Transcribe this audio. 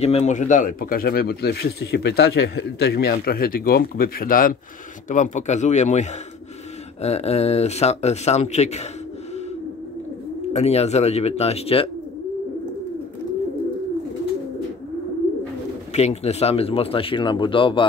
Idziemy może dalej, pokażemy, bo tutaj wszyscy się pytacie. Też miałem trochę tych gołąbków, wyprzedałem. To wam pokazuję mój samczyk. Linia 019. Piękny samiec, mocna, silna budowa.